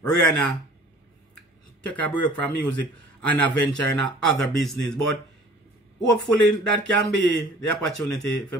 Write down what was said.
Rihanna take a break from music and a venture in a other business. But hopefully that can be the opportunity for